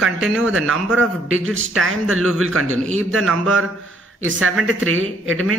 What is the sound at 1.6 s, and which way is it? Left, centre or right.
Speech, right.